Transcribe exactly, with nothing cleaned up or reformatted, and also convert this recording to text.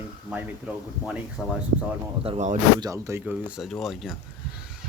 My મિત્રો, good morning. સવાર સવારમાં અત્યારે વાવાઝોડું ચાલુ થઈ ગયું છે. જો અહીંયા.